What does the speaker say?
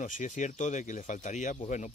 Sí es cierto de que le faltaría, pues bueno,